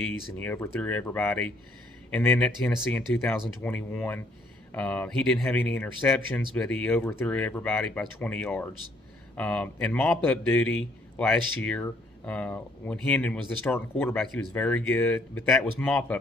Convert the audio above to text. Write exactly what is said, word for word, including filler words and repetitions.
And he overthrew everybody. And then at Tennessee in two thousand twenty-one, uh, he didn't have any interceptions, but he overthrew everybody by twenty yards. Um, in mop-up duty last year, uh, when Hendon was the starting quarterback, he was very good, but that was mop-up.